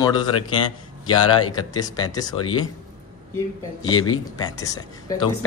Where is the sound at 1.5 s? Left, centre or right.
Centre.